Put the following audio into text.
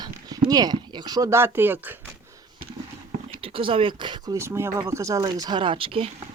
Ні, якщо дати, як ти казав, як колись моя баба казала, як з гарачки.